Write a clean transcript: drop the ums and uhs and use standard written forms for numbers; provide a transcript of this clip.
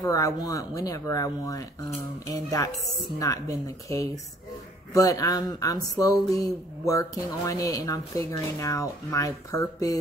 I want, whenever I want, and that's not been the case. But I'm slowly working on it, and I'm figuring out my purpose.